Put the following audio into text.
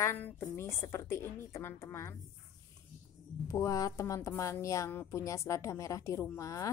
Benih seperti ini teman-teman. Buat teman-teman yang punya selada merah di rumah,